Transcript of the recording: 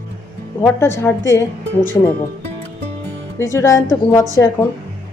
ঘরটা ঝাড় দিয়ে মুছে নেব। রিজু রায়ন তো ঘুমাচ্ছে এখন।